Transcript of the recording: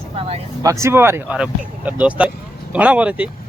બક્ષી પવારી. અરે દોસ્તા, ઘણા વર્ષથી.